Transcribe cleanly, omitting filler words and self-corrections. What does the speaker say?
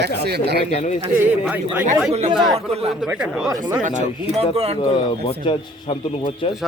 এখানে কেন এসেছে? না, সিদ্ধার্থ ভট্টাচার্য, শান্তনু ভট্টাচার্য।